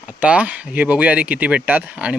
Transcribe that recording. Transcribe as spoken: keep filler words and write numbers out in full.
आता हे बघूया आधी किती भेटतात आणि.